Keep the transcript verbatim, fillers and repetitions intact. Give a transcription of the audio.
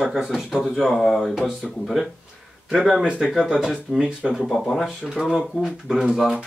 Acasă și toată ziua îi place să cumpere. Trebuie amestecat acest mix pentru papanași împreună cu brânza.